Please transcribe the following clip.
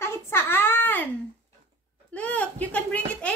Kahit saan. Look, you can bring it.